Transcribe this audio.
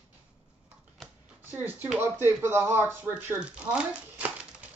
Series 2 update for the Hawks, Richard Panik.